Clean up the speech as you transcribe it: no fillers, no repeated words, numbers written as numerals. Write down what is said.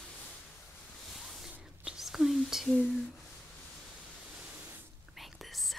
Just going to make this.